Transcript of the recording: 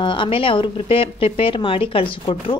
ಆಮೇಲೆ ಅವರು ಪ್ರಿಪೇರ್ ಮಾಡಿ ಕಳಿಸಿಕೊಟ್ರು.